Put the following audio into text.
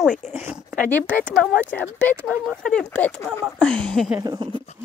Oui. Elle est bête, maman, tu es bête, maman. Elle est bête, maman.